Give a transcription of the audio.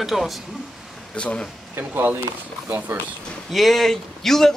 Toss. It's on him. Chemical Ali going first. Yeah, you look.